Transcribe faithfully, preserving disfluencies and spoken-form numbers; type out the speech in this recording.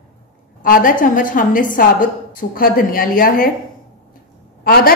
आधा चम्मच हमने साबुत सूखा धनिया लिया है। आधा।